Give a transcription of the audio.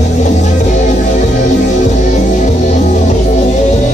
(no speech)